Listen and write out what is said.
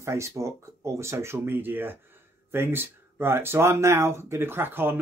Facebook, all the social media things. Right, so I'm now going to crack on